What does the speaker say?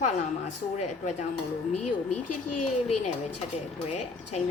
ထွက်လာမှာစိုးတဲ့အတွက်ကြောင့်မို့လို့မီးကိုမီးဖြည်းဖြည်းလေးနဲ့ပဲချက်တဲ့အတွက်အချိန်။